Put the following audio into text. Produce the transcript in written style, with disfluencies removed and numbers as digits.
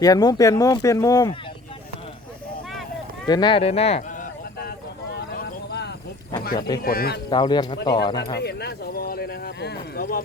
ปลี่ยนมุมเปลี่ยนมุมเปลี่ยนมุม เดินหน้าเดินหน้า อ่ะเดี๋ยวไปขนดาวเรืองกันต่อนะครับ ไม่เห็นหน้าสวเลยนะครับผมสว.